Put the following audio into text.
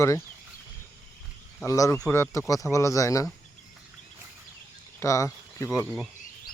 করে। আল্লাহর উপরে আর তো কথা বলা যায় না, তা কি বলবো।